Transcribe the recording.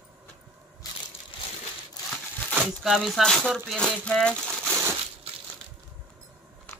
इसका भी 700 रुपये रेट है।